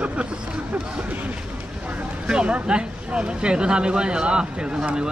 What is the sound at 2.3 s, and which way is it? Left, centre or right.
Speech, centre.